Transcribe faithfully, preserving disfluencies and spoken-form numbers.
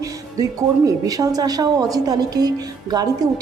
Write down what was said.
দুই কর্মী বিশাল চাষা ও অজিত আলীকেই গাড়িতে উঠে।